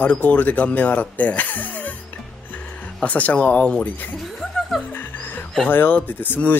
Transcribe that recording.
アルコールで顔面洗って、朝シャンは青森。おはようって言ってスムー。